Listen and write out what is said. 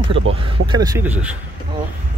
Comfortable. What kind of seat is this?